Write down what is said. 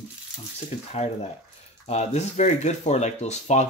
I'm sick and tired of that. This is very good for like those foggy.